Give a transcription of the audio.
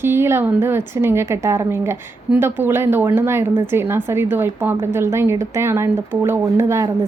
கீழே வந்து வச்சு நீங்கள் கட்ட ஆரம்பிங்க. இந்த பூவில் இந்த ஒன்று தான் இருந்துச்சு. நான் சரி இது வைப்போம் அப்படின்னு சொல்லி தான் எடுத்தேன். ஆனால் இந்த பூவில் ஒன்று தான் இருந்துச்சு.